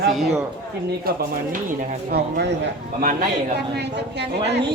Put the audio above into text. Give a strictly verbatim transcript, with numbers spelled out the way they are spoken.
สีอยู่ คลิปนี้ก็ประมาณนี้นะครับ เอาไม่ฮะ ประมาณนี้ครับ ประมาณนี้.